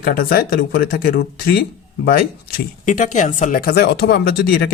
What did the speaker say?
কাটা যায়, তাহলে উপরে থাকে √3/3। এটাকে অ্যান্সার লেখা যায়, অথবা আমরা যদি এটাকে